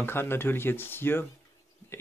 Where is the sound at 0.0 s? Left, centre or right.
Left.